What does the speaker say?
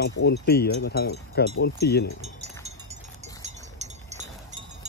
ង់ប្អូនពីរហើយបើថាកើតប្អូនពីរនេះ។